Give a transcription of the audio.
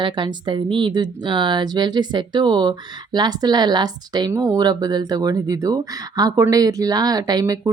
ಕಾಣಿಸ್ತಾ ಇದ್ದೀನಿ. ಇದು jewellery set last time ಊರ ಹಬ್ಬದಲ್ಲಿ ತೊಗೊಂಡಿದ್ದು. ಹಾಕ್ಕೊಂಡೇ ಇರಲಿಲ್ಲ, ಟೈಮೇ.